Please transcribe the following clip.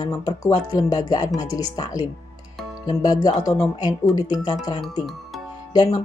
Memperkuat kelembagaan Majelis Taklim, lembaga otonom NU di tingkat ranting, dan.